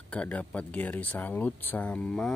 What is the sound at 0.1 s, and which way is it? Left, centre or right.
Speech, centre.